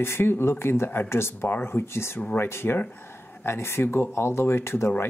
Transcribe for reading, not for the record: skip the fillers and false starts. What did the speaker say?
If you look in the address bar, which is right here, and if you go all the way to the right,